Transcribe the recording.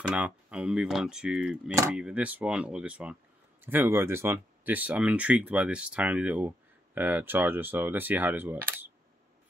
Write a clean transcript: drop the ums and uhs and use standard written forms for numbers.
For now, and we'll move on to maybe either this one or this one. I think we'll go with this one. I'm intrigued by this tiny little charger, so let's see how this works.